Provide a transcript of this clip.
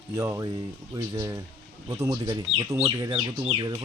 ওই যে গৌতম অধিকারী আর গৌতম অধিকারী।